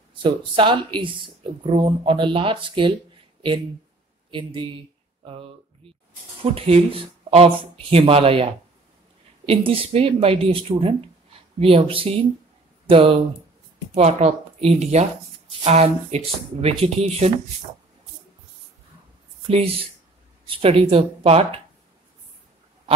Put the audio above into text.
So sal is grown on a large scale in the foothills of Himalaya. In this way, my dear student, we have seen the part of India and its vegetation. Please study the part.